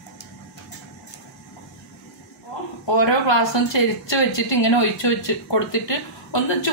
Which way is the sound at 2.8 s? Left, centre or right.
Left.